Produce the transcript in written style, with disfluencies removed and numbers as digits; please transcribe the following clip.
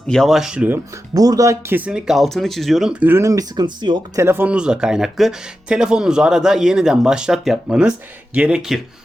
Yavaşlıyor. Burada kesinlikle altını çiziyorum. Ürünün bir sıkıntısı yok. Telefonunuzla kaynaklı. Telefonunuzu arada yeniden başlat yapmanız gerekir.